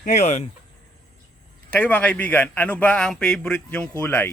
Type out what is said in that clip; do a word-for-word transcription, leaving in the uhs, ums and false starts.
Ngayon, kayo mga kaibigan, ano ba ang favorite nyong kulay?